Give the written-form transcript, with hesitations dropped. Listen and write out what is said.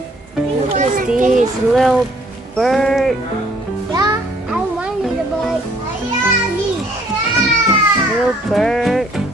What is this little bird? Yeah, I want little bird. Little bird.